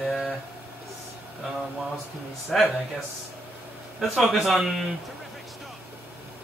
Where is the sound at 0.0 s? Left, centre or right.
Centre.